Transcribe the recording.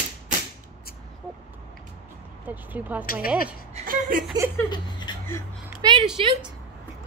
Oh, that just flew past my head. Ready to shoot?